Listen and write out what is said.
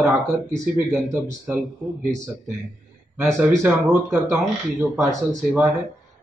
आकर किसी भी गंतव्य स्थल को भेज सकते हैं। मैं सभी से अनुरोध करता हूं कि जो पार्सल सेवा है।